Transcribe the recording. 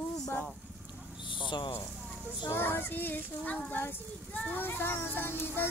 Ba. So. So si su ba su sa sa ni.